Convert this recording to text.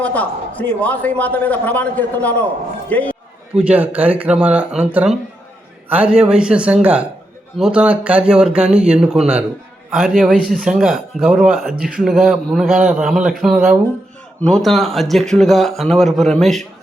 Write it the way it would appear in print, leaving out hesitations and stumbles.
శ్రీ వాసవి మాత మీద ప్రమాణం చేస్తున్నాను. జై. పూజా కార్యక్రమాల అనంతరం ఆర్యవైశ్య సంఘ నూతన కార్యవర్గాన్ని ఎన్నుకున్నారు. ఆర్యవైశ్య సంఘ గౌరవ అధ్యక్షులుగా మునగాల రామలక్ష్మణరావు, నూతన అధ్యక్షులుగా అన్నవరపు రమేష్.